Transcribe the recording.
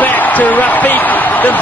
Back to Rafiq.